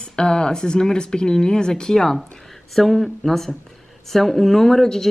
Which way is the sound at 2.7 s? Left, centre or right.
Centre.